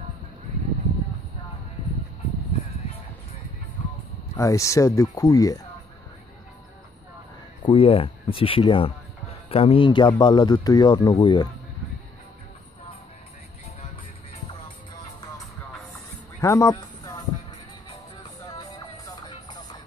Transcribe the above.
I said cu è. Cu è in siciliano. Ca minchia abballa tuttu u jornu cu è. Come up.